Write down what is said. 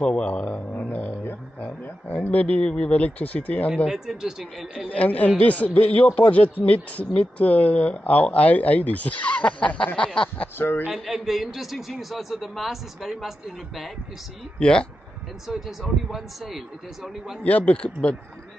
Power and maybe with electricity and that's interesting. And your project meet our ideas. So and the interesting thing is also the mast is very much in the back, you see. Yeah. And so it has only one sail. It has only one. Yeah, but.